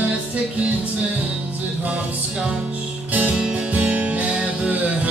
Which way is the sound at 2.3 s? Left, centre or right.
Centre.